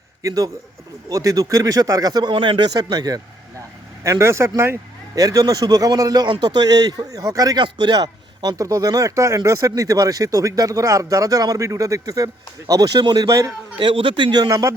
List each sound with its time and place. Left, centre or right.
0.2 s a man's voice: right
2.6 s speech: right
4.0 s speech: right
5.1 s a man's voice: right
7.6 s a man's voice: right
13.2 s speech: right
13.7 s a man's voice: right
14.5 s speech: right